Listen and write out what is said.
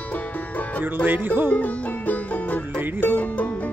Your lady ho, lady ho.